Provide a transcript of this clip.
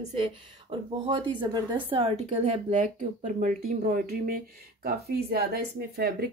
से और बहुत ही ज़बरदस्त आर्टिकल है। ब्लैक के ऊपर मल्टी एम्ब्रॉयडरी में काफ़ी ज़्यादा इसमें फैब्रिक।